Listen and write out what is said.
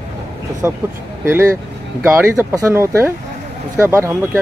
तो सब कुछ पहले गाड़ी जब पसंद होते हैं उसके बाद हम लोग क्या।